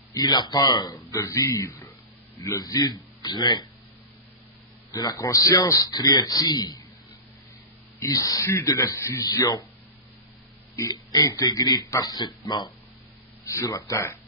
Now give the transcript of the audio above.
Il a peur de vivre le vide plein de la conscience créative issue de la fusion et intégrée parfaitement sur la Terre.